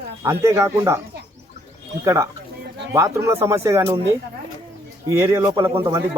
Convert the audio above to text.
అంతేకాకుండా ఇక్కడ బాత్రూమ్ల సమస్య కానీ ఉంది. ఈ ఏరియా లోపల కొంతమంది.